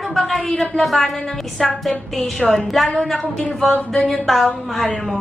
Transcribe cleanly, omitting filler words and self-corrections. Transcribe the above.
Ano ba kahirap labanan ng isang temptation, lalo na kung involved doon yung taong mahal mo?